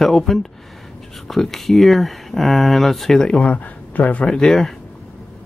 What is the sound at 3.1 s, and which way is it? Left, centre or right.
Speech, centre.